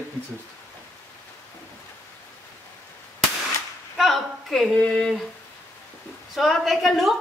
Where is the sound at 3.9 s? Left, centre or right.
Centre.